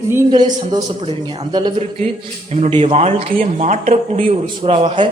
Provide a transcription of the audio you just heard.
நீங்களே சந்தோஷப்படுவீங்க. அந்த அளவிற்கு நம்மளுடைய வாழ்க்கையை மாற்றக்கூடிய ஒரு சூறாவாக.